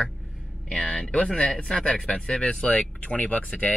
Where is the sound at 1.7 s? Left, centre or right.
Centre.